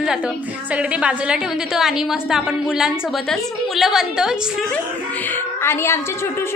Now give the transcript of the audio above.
जातो. सगळे ते बाजूला ठेवून देतो आणि मस्त आपण मुलांसोबतच मुलं बनतो. आणि आमचे छोटू.